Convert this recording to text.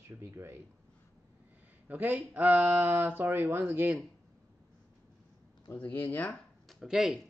Should be great. Okay, sorry, once again. Once again, yeah? Okay.